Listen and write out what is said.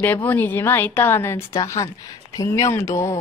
네 분이지만 이따가는 진짜 한 100명도.